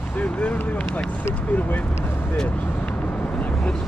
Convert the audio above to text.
Dude, literally I was like 6 feet away from that fish. And I couldn't.